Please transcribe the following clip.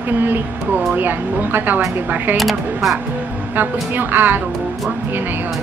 Kinlik ko, yan, buong katawan, diba? Siya yung nakuha. Tapos yung arrow, yan na yun.